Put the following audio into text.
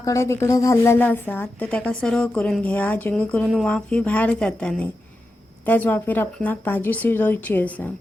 कडे तिकडे झालेला असा तर त्याका सरळ करून घ्या, जेणेकरून वाफ ही बाहेर जाता नाही. त्याच वाफेर आपणाक भाजी शिजवची असा.